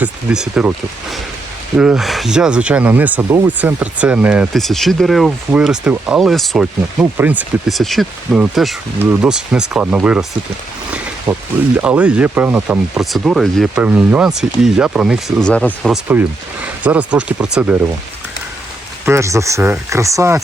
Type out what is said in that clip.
60 років. Я, звичайно, не садовий центр, це не тисячі дерев виростив, але сотні. Ну, в принципі, тисячі теж досить нескладно виростити. От. Але є певна там процедура, є певні нюанси, і я про них зараз розповім. Зараз трошки про це дерево. Перш за все, краса.